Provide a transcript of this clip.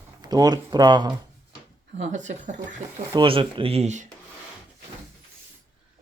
Торт Прага. А, це хороший торт. Тоже їй.